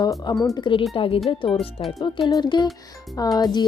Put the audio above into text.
Amount credit ಆಗಿದ್ದರೆ ತೋರಿಸ್ತಾ ಇತ್ತು. ಕೆಲವ್ರಿಗೆ ಜಿ.